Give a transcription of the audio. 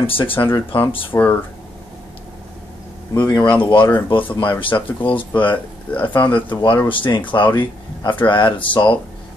600 pumps for moving around the water in both of my receptacles, but I found that the water was staying cloudy after I added salt.